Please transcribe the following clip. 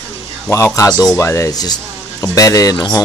Wild Qdoba, that is just better than the home.